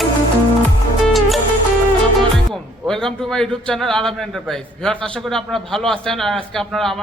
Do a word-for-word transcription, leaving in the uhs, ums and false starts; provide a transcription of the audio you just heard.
আসসালামু আলাইকুম, welcome to my YouTube channel Alamin Enterprise. Viewers, আশা করি আপনারা ভালো আছেন। আর আজকে আপনারা আমার